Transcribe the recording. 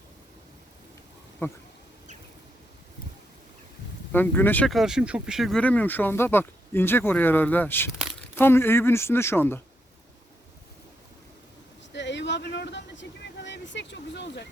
Bak. Ben güneşe karşıyım, çok bir şey göremiyorum şu anda. Bak inecek oraya herhalde. Tam Eyüp'ün üstünde şu anda. İşte Eyüp abinin oradan da çekim yakalayabilsek çok güzel olacak.